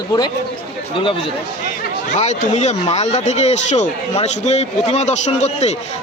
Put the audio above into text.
পুরে দুর্গা পুজোতে। ভাই, তুমি যে মালদা থেকে এসছো, মানে শুধু এই প্রতিমা দর্শন করতে?